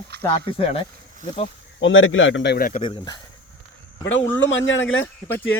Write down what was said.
സ്റ്റാർട്ടിസ് ആണ്. ഇതിപ്പോൾ 1.5 കിലോ ആയിട്ടുണ്ട് ഇവിടെയൊക്കെ തീർക്കണ്ട. ഇവിടെ ഉള്ളു മഞ്ഞാണെങ്കിൽ ഇപ്പൊ.